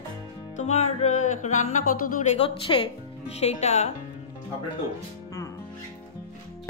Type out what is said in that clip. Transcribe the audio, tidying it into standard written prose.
তোমার রান্না কত দূর এগোচ্ছে সেইটা আপডেট দেবো।